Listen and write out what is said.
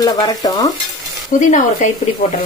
வரட்டும். புதினா ஒரு கைப்பிடி போட்டுடலாம்.